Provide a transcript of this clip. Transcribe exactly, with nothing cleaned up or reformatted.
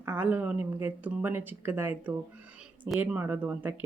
ಹಾಲು ನಿಮಗೆ ತುಂಬಾ ಚಿಕ್ಕದಾಯಿತು, ಏನು ಮಾಡೋದು ಅಂತ.